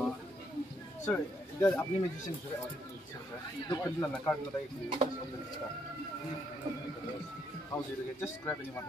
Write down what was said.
Sir, etia apni magician sir, etu khuli na card na tai khuli, just open this card. How do you get? Just grab anyone.